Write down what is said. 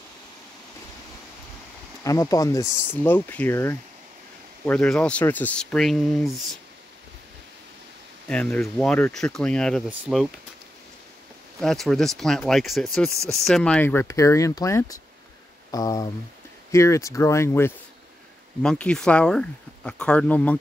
I'm up on this slope here where there's all sorts of springs and there's water trickling out of the slope. That's where this plant likes it. So it's a semi-riparian plant. Here it's growing with monkey flower, a cardinal monkey.